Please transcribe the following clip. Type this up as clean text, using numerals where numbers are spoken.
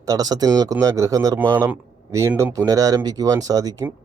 തടസ്സത്തിൽ നിൽക്കുന്ന ഗൃഹനിർമ്മാണം വീണ്ടും പുനരാരംഭിക്കുവാൻ സാധിക്കും.